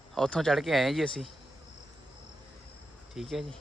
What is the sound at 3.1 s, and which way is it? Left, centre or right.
Speech, centre.